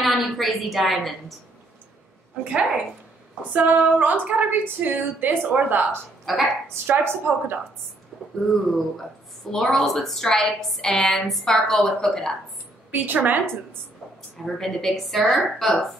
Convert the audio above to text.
On you, crazy diamond. Okay. So we're on to category 2, this or that. Okay. Stripes or polka dots? Ooh, florals with stripes and sparkle with polka dots. Beach or mountains? Ever been to Big Sur? Both.